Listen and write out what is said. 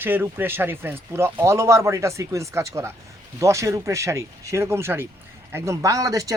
উপরে শাড়ি ফ্রেন্ডস, পুরো all over বডিটা সিকোয়েন্স কাজ করা, 10-এর উপরের শাড়ি, সেরকম শাড়ি একদম বাংলাদেশ।